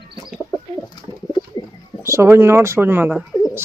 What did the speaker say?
সবুজ নর, সবুজ মাদা।